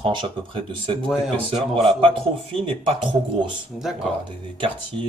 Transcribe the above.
Tranche à peu près de cette épaisseur. Voilà, pas trop fine et pas trop grosse. D'accord. Voilà, des quartiers.